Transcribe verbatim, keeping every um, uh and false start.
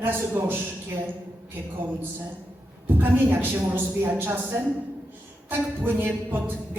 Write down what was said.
Raz gorzkie, piekące, po kamieniach się rozbija czasem, tak płynie pod.